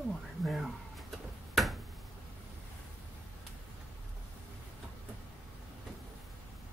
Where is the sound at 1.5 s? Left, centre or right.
Centre.